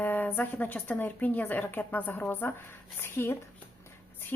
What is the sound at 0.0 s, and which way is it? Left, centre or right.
Speech, left.